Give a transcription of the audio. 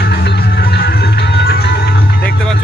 দেখতে পাচ্ছ।